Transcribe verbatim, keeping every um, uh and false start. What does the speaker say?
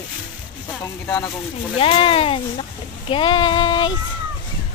Patong kita na kung Ayan, look guys.